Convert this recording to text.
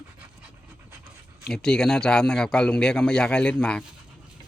FC ก็น่าทราบนะครับก็ลุงเดียก็ไม่อยากให้เล่นหมาก